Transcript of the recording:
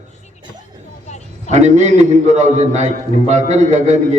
आणि मी हिंदूरावजी नाईक निंबाळकर गगन.